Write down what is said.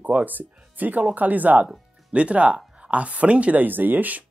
Cóccix fica localizado, letra A, à frente das veias.